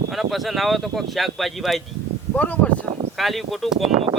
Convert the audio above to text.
અને પછી ના હોય તો કોઈક શાકભાજી વાવી દી. બરોબર છે. ખાલી ખોટું ગોમમાં.